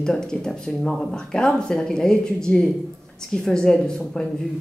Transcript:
Méthode qui est absolument remarquable, c'est-à-dire qu'il a étudié ce qui faisait de son point de vue.